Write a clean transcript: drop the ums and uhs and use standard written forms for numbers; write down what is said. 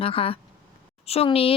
นะคะ ช่วงนี้